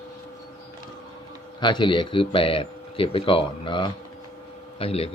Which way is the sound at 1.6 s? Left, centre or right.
Centre.